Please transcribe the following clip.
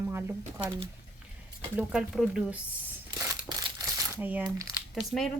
Mga local produce. Ayan. Tapos mayroon